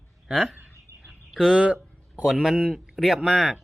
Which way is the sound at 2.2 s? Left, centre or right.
Centre.